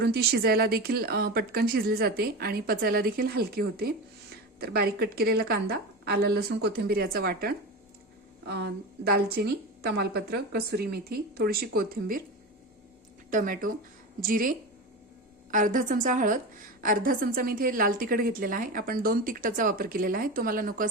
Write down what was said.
ती शिजायला देखील पटकन शिजली जाते आणि पचायला देखील हलकी होते. तर बारीक कट केलेला कांदा, आला लसूण कोथिंबीर याचं वाटण, दालचिनी, तमालपत्र, कसुरी मेथी, थोडीशी कोथिंबीर, टोमॅटो, जिरे, अर्धा चमचा हळद, अर्धा चमचा मी इथे लाल तिखट घेतलेला आहे. आपण 2 तिखटाचा वापर केलेला आहे. तुम्हाला नको.